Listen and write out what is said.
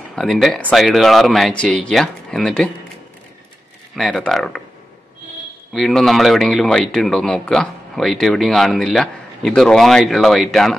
അതിൻ്റെ side colour match ചെയ്യിക്കുക. എന്നിട്ട് നേരെ താഴോട്ട്. വീണ്ടും നമ്മൾ എവിടെയെങ്കിലും വൈറ്റ് ഉണ്ടോ എന്ന് നോക്കുക. വൈറ്റ് എവിടെയും കാണുന്നില്ല. ഇത് റോങ് ആയിട്ടുള്ള വൈറ്റാണ്.